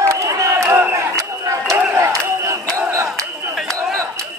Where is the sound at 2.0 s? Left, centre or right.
Right.